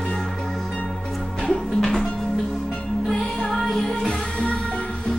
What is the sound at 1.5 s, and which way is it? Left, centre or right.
Music, centre.